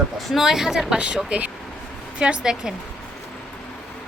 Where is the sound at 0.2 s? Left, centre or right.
Centre.